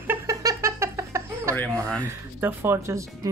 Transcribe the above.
Got it in my hand. The phone just,